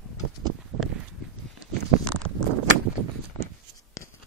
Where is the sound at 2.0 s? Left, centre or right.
Left.